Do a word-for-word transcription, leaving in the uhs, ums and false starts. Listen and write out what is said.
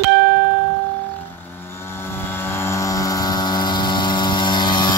(no speech)